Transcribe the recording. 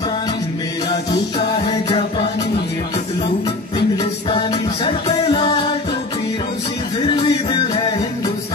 मेरा जूता है जापानी, पतलून इंग्लिस्तानी, सर पे लाल टोपी रूसी, फिर भी दिल है हिंदुस्तानी।